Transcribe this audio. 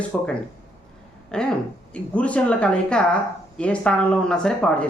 చేసుకోకండి. గురుశనుల కలయిక ఏ స్థానంలో ఉన్నా సరే పాడు.